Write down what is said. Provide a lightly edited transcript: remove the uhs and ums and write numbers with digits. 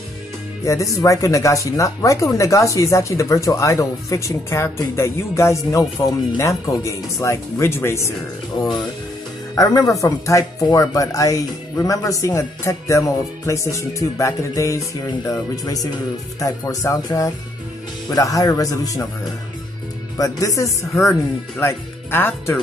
Yeah, this is Raiko Nagashi. Raiko Nagashi is actually the virtual idol fiction character that you guys know from Namco games like Ridge Racer, or I remember from Type 4, but I remember seeing a tech demo of PlayStation 2 back in the days, hearing the Ridge Racer Type 4 soundtrack with a higher resolution of her. But this is her, like, after.